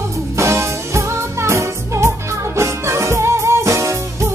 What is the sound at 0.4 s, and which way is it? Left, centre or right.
Music, right.